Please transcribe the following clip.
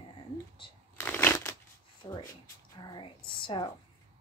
And 3. All right, so.